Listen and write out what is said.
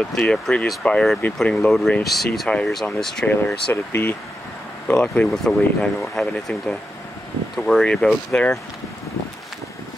The previous buyer had been putting load range C tires on this trailer instead of B, but luckily with the weight I don't have anything to worry about there.